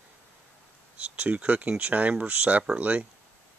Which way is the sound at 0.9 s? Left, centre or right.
Right.